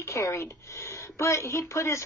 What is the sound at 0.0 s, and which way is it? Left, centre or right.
Speech, left.